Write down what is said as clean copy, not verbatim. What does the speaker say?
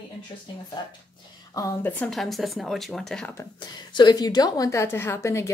Interesting effect. But sometimes that's not what you want to happen. So if you don't want that to happen, again,